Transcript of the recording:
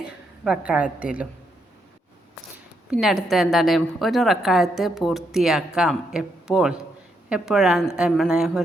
റക്അത്തിലും. പിന്നെ അടുത്ത എന്താണ്? ഒരു റക്അത്ത് പൂർത്തിയാക്കാം. എപ്പോഴാണ്? ഒരു